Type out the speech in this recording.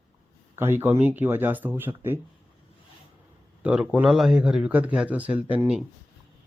काही कमी किंवा जास्त होऊ शकते. तर कोणाला हे घर विकत घ्यायचं असेल त्यांनी.